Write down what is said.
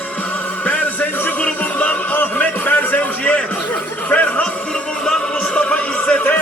Berzenci grubundan Ahmet Berzenci'ye, Ferhat grubundan Mustafa İzzet'e.